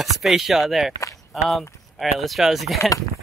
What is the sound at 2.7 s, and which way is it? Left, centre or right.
Speech, left.